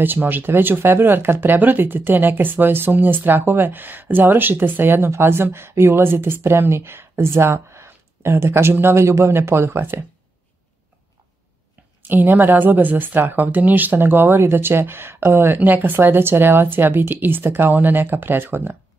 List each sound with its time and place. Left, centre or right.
0.0 s speech: right
12.0 s speech: right